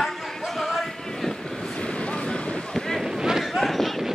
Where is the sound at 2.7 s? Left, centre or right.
Centre.